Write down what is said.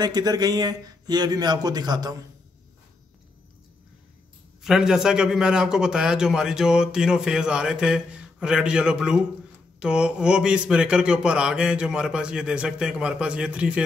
किधर गई हैं ये अभी मैं आपको दिखाता हूँ। फ्रेंड, जैसा कि अभी मैंने आपको बताया, जो हमारी जो तीनों फेज़ आ रहे थे red, yellow, blue, तो वो भी इस ब्रेकर के ऊपर आ गए हैं। जो हमारे पास ये देख सकते हैं कि हमारे पास ये 3 फेज़।